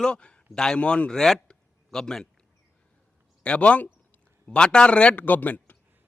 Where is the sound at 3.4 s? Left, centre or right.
Left.